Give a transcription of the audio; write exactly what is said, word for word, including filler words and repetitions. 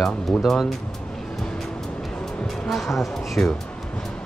Modern 카큐.